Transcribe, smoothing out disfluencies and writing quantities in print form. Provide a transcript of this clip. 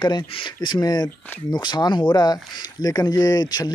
करें, इसमें नुकसान हो रहा है, लेकिन ये छल्ली।